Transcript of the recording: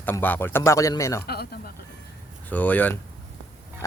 Tambakol. Tambakol yan, men, no? Oo, tambakol. So, yun.